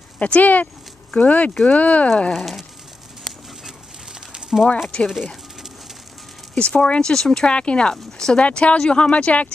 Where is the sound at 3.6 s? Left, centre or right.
Centre.